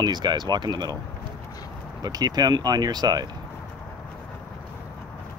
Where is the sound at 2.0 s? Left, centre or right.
Right.